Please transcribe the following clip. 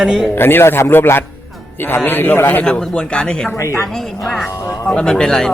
อันนี้เราทำรวบรัดที่ทำนี่คือรวบรัดให้ดู กระบวนการให้เห็น กระบวนการให้เห็นว่า ว่ามันเป็นอะไร